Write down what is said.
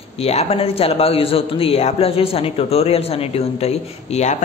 ఈ యాప్ అనేది చాలా బాగా యూజ్ అవుతుంది. ఈ యాప్లో వచ్చేసి అన్ని ట్యుటోరియల్స్ అనేటివి ఉంటాయి. ఈ యాప్.